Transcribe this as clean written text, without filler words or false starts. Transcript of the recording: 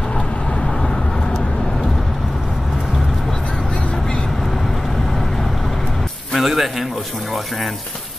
Man, look at that hand lotion when you wash your hands.